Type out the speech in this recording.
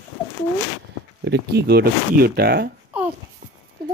এটা কি গো, ওটা কি ওটা?